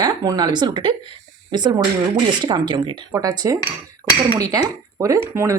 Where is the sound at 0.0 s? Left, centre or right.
Centre.